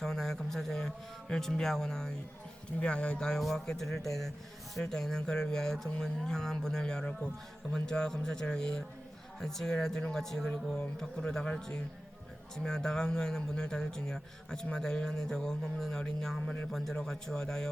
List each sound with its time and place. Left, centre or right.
0.0 s a man's voice: centre
2.8 s a man's voice: left